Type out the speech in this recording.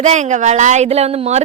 இதான் எங்க வேலை. இதுல வந்து.